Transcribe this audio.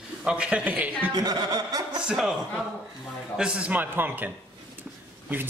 Okay. So, this is my pumpkin. You can